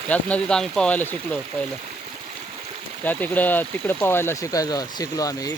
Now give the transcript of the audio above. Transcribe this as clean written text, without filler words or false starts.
याच नदीत आम्ही पोवायला शिकलो पहिलं. त्या तिकडं तिकडं पोवायला शिकलो आम्ही.